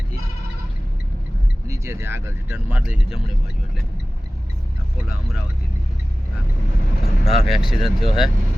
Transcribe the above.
નીચેથી આગળથી ટર્ન મારી દઈશું જમણી બાજુ, એટલે અકોલા અમરાવતી. ખતરનાક એક્સિડન્ટ થયો હે.